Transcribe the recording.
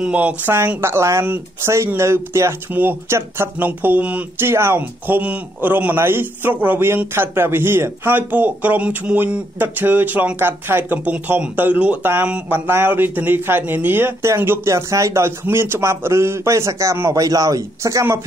មកសាងដាក់ឡានផ្សេងនៅផ្ទះឈ្មោះចិត្ត ស្ថិតក្នុងភូមិជីអោម ឃុំរមណី ស្រុករវៀង ខេត្តព្រះវិហារ ហើយពួកក្រុមឈ្មួញដឹកឈើឆ្លងកាត់ខេត្តកំពង់ធំទៅលក់តាមបណ្ដារាជធានីខេត្តនានា ទាំងយប់ទាំងថ្ងៃ ដោយគ្មានច្បាប់ឬបេសកកម្មអ្វីឡើយ។ សកម្ម